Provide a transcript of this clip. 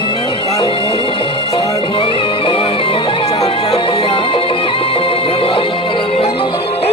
12 volt, 6 volt, 9 volt charger দিয়া ব্যবহার করতে পারবেন।